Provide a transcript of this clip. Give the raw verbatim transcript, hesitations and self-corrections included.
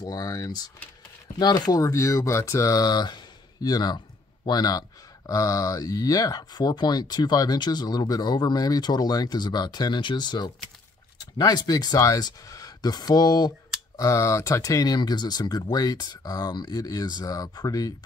Lines. Not a full review, but uh, you know, why not? Uh, yeah, four point two five inches, a little bit over maybe. Total length is about ten inches, so nice big size. The full uh, titanium gives it some good weight. Um, it is uh, pretty,